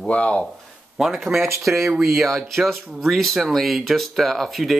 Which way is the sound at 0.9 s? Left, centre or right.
Centre.